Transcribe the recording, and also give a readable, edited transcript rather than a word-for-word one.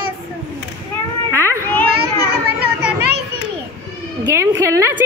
हाँ, गेम खेलना चाहिए।